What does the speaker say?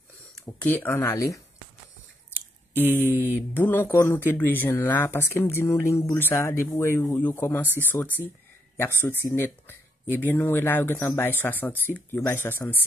Ok, ann ale. E boul ankò nou te dwe jwenn la, paske m di nou liy boul sa, depi w wè yo kòmanse sòti, y ap sòti nèt. Ebyen nou wè la yo gentan bay 68, yo bay 67.